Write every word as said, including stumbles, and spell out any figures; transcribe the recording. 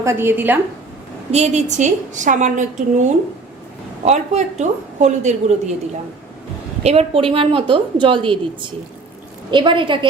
দিয়ে দিলাম। দিয়ে দিচ্ছি সামান্য একটু নুন, অল্প একটু হলুদের গুঁড়ো দিয়ে দিলাম। এবার পরিমাণ মতো জল দিয়ে দিচ্ছি। এবার এটাকে।